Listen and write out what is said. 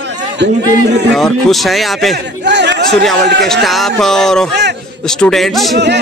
और खुश है यहाँ पे सूर्या वर्ल्ड के स्टाफ और स्टूडेंट्स।